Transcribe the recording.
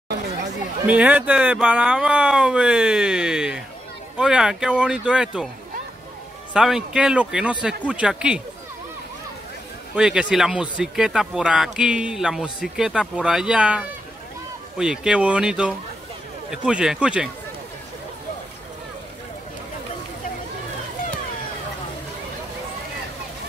Mi gente de Panamá, ve. Oigan, qué bonito esto. ¿Saben qué es lo que no se escucha aquí? Oye, que si la musiqueta por aquí, la musiqueta por allá. Oye, qué bonito. Escuchen, escuchen.